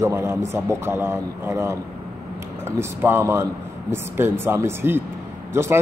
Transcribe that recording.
Drummond and Mr. Buckle and Miss Palmer and Miss Spence and Miss Heath. Just like